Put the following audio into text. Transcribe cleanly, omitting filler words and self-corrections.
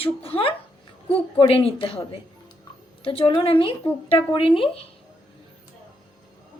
কিছুক্ষণ কুক করে নিতে হবে। তো চলুন আমি কুকটা করে নিই।